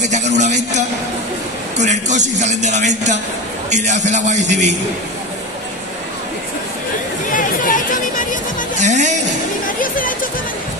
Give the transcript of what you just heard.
Que te hagan una venta con el coche y salen de la venta y le hace la Guardia Civil. Sí, eso lo ha hecho mi marido esta mañana. ¿Eh? Mi marido se lo ha hecho esta mañana.